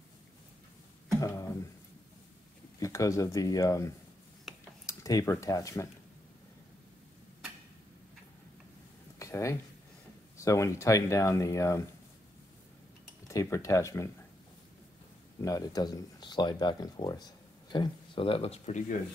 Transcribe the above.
Because of the taper attachment. Okay, so when you tighten down the taper attachment nut, it doesn't slide back and forth. Okay, so that looks pretty good.